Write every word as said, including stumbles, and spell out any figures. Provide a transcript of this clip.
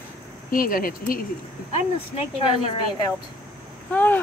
He ain't gonna hit you. He, I'm the snake He knows he's charmer. being helped. Oh.